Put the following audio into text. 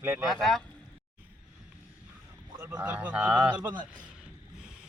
Plate.